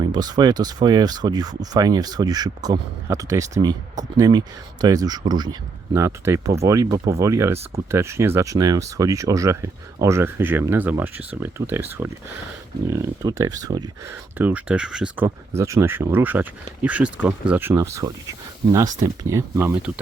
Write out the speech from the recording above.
Bo swoje to swoje, wschodzi fajnie, wschodzi szybko, a tutaj z tymi kupnymi to jest już różnie. No a tutaj powoli, bo powoli, ale skutecznie zaczynają wschodzić orzechy. Orzech ziemny, zobaczcie sobie, tutaj wschodzi, tutaj wschodzi. Tu już też wszystko zaczyna się ruszać i wszystko zaczyna wschodzić. Następnie mamy tutaj